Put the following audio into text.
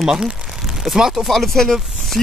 Machen. Es macht auf alle Fälle viel.